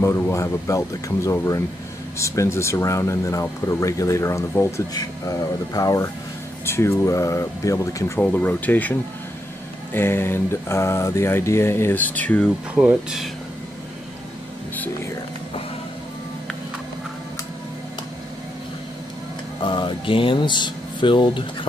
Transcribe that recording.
Motor will have a belt that comes over and spins this around, and then I'll put a regulator on the voltage or the power to be able to control the rotation. And the idea is to put, let me see here, GANS filled.